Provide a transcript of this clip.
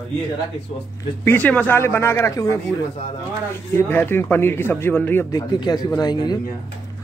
पीछे मसाले बना के रखे हुए हैं पूरे। ये बेहतरीन पनीर की सब्जी बन रही है, अब देखते हैं कैसी बनाएंगे ये।